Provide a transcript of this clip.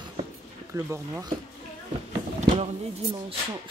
Avec le bord noir. Alors les dimensions.